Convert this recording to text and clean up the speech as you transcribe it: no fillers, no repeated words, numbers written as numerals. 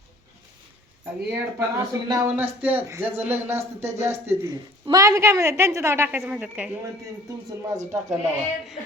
अगं येड, पण आपली नावं नसत्यात, ज्याचं लग्न असतं त्याची असते ती. मग आम्ही काय म्हणतात, त्यांचं नाव टाकायचं म्हणतात काय? ती म्हणते तुमचं आणि माझं टाकायला लावा.